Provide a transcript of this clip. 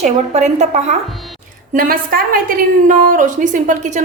शेवटपर्यंत पहा. नमस्कार मैत्रिणींनो, रोशनी सिंपल किचन.